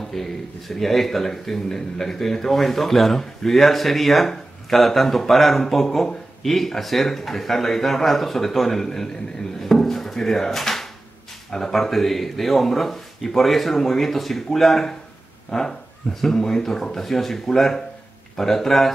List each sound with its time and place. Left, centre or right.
0.1 s speech: centre
9.6 s drawer open or close: centre
11.5 s speech: centre